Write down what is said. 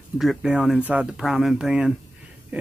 drip down inside the priming pan.